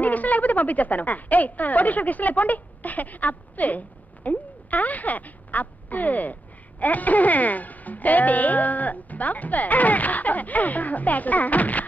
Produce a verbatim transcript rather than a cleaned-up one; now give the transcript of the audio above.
నీకు ఇష్టం లేకపోతే పంపించేస్తాను. ఏయ్, కోటీశ్వరికి ఇష్టం లేకపోండి. అప్పు అప్పు బేబీ బంపర్.